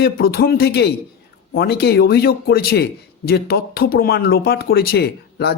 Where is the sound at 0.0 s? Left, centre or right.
Left.